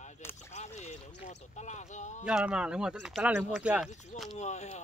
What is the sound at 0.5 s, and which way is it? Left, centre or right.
Speech, left.